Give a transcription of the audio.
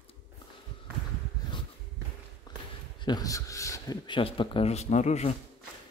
Сейчас покажу снаружи.